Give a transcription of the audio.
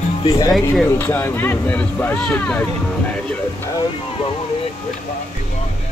They had a little time when they were managed by Suge Knight. And you know, how do you want it? When you want it?